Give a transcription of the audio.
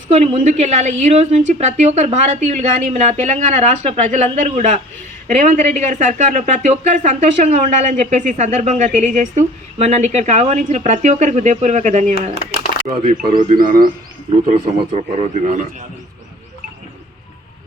తీసుకొని ముందుకెళ్ళాలి. ఈ రోజు నుంచి ప్రతి ఒక్కరు భారతీయులు కానీ మన తెలంగాణ రాష్ట్ర ప్రజలందరూ కూడా రేవంత్ రెడ్డి గారి సర్కార్లో ప్రతి ఒక్కరు సంతోషంగా ఉండాలని చెప్పేసి ఈ సందర్భంగా తెలియజేస్తూ మన నన్ను ఇక్కడికి ఆహ్వానించిన ప్రతి ఒక్కరికి హృదయపూర్వక ధన్యవాదాలు. ఉగాది పర్వదినాన, నూతన సంవత్సర పర్వదినాన.